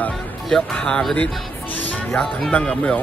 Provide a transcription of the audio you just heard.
剁下嗰啲樹啊等等咁樣。